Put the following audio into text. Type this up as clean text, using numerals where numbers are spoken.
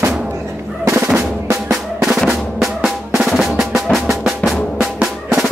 (no speech)